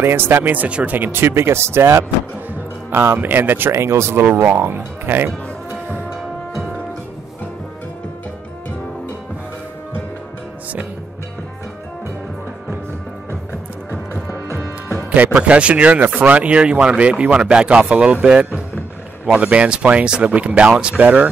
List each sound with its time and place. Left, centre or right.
0.0 s speech: right
0.9 s speech: right
3.2 s speech: right
4.2 s speech: right
15.0 s speech: right